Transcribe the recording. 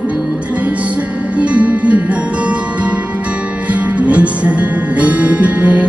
體恤厭厭難，你實離別你。